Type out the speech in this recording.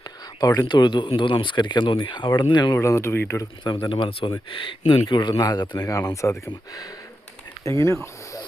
അപ്പോൾ അവിടെയും തൊഴുതു, എന്തോ നമസ്കരിക്കാൻ തോന്നി. അവിടെ നിന്ന് ഞങ്ങൾ ഇവിടെ വന്നിട്ട് വീഡിയോ എടുക്കുന്ന സമയത്ത് എന്റെ മനസ്സ് തോന്നി ഇന്ന് എനിക്ക് ഇവിടെ നാഗത്തിനെ കാണാൻ സാധിക്കുന്നു. എങ്ങനെയോ.